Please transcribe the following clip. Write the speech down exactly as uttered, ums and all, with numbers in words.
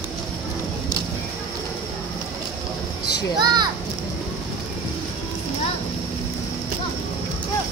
Shell.